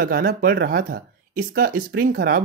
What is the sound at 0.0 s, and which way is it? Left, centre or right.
Speech, right.